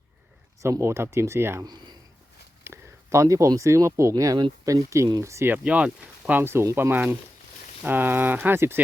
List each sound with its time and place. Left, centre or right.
0.6 s speech: right
1.6 s speech: right
2.6 s speech: right
4.1 s speech: right
5.2 s speech: right
5.6 s speech: centre
6.4 s speech: right